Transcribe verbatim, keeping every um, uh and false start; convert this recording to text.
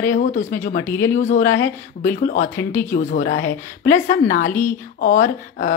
रहे हो तो इसमें जो मटेरियल यूज़ हो रहा है बिल्कुल ऑथेंटिक यूज़ हो रहा है। प्लस हम नाली और।